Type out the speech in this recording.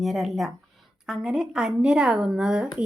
അന്യരല്ല. അങ്ങനെ അന്യരാകുന്നത്.